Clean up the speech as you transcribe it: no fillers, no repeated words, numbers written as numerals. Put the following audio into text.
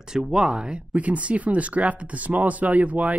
To y, we can see from this graph that the smallest value of y